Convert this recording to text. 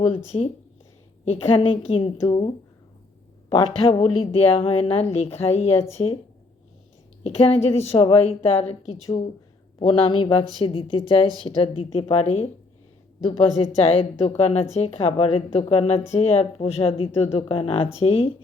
বলছি, এখানে কিন্তু পাঠা বলি দেয়া হয় না, লেখাই আছে। এখানে যদি সবাই তার কিছু প্রণামী বাক্সে দিতে চায় সেটা দিতে পারে। দুপাশে চায়ের দোকান আছে, খাবারের দোকান আছে, আর প্রসাদী তো দোকান আছেই।